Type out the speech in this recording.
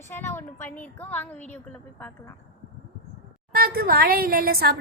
ஸ்பெஷலாக ஒன்று பண்ணியிருக்கோம். வாங்க வீடியோக்குள்ளே போய் பார்க்கலாம். அப்பாவுக்கு வாழை இலையில சாப்பிட.